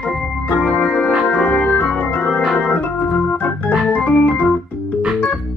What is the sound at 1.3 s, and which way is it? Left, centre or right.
Organ, centre.